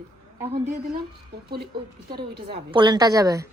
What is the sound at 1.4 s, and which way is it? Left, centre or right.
Speech, right.